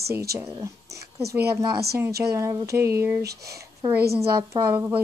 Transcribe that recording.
See each other, because we have not seen each other in over 2 years for reasons I probably